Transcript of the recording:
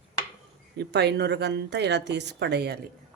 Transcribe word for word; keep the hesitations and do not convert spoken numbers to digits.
ఈ పై నురగంతా ఇలా తీసి పడేయాలి.